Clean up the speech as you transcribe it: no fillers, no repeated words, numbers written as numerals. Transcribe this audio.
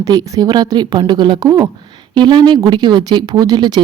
శివరాత్రి పండుగలకు ఇలానే గుడికి వచ్చి పూజలు.